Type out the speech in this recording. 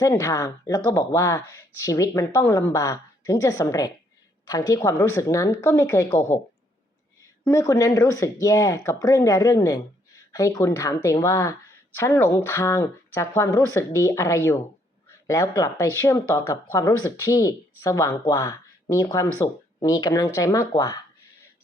ส้นทางแล้วก็บอกว่าชีวิตมันต้องลำบากถึงจะสำเร็จ ทั้งที่ความรู้สึกนั้นก็ไม่เคยโกหก เมื่อคุณนั้นรู้สึกแย่กับเรื่องใดเรื่องหนึ่ง ให้คุณถามตัวเองว่า ฉันหลงทางจากความรู้สึกดีอะไรอยู่ แล้วกลับไปเชื่อมต่อกับความรู้สึกที่สว่างกว่า มีความสุข มีกำลังใจมากกว่า